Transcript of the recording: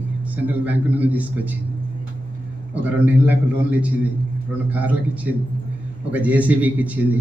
Central bank నన్ను తీసుకొచ్చింది. ఒక 2 ఇళ్ళకు లోన్లు ఇచ్చింది, 2 కార్లకు ఇచ్చింది, ఒక జేసీబీకి ఇచ్చింది.